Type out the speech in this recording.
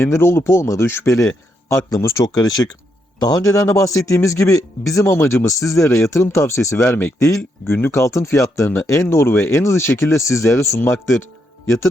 Olup olmadığı şüpheli. Aklımız çok karışık. Daha önceden de bahsettiğimiz gibi bizim amacımız sizlere yatırım tavsiyesi vermek değil, günlük altın fiyatlarını en doğru ve en hızlı şekilde sizlere sunmaktır. Yatırım